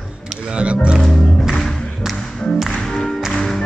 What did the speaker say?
Ahí la cantar.